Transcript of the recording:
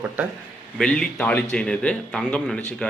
பட்ட வெள்ளி தாலி செயின் இது. தங்கம் நினச்சிக்க.